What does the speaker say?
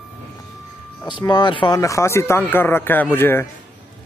अस्मा इरफान ने खासी तंग कर रखा है मुझे।